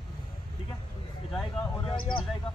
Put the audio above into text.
ठीक है, ये जाएगा और जाएगा।